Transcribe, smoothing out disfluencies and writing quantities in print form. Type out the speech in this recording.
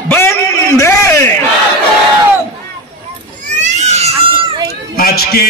বন্দে। আজকে।